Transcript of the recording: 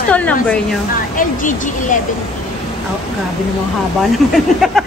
Stall number nyo? LGG 11. Oh, grabe naman haba naman.